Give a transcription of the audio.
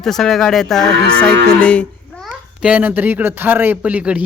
इथं सगळ्या गाड्या आहेत. ही सायकल आहे, त्यानंतर इकडं थार आहे पलीकडे.